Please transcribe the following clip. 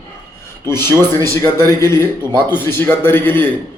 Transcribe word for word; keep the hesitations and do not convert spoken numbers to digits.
तू शिवसेनेशी गद्दारी केली आहे, तू मातोश्रीशी गद्दारी केली आहे.